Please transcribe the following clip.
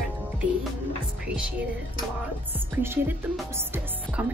Thanks, appreciate it lots. Appreciate it the mostest. Comment.